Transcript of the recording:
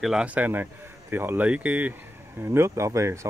Cái lá sen này thì họ lấy cái nước đó về, sau.